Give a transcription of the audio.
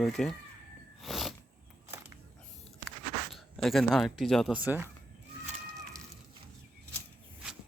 এখানে আরেকটি জাত আছে।